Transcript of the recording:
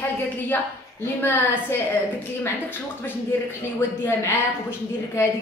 قالت لي اللي ما قلت لي ما عندكش الوقت باش ندير لك حليوه ديها معاك وباش ندير لك هذه.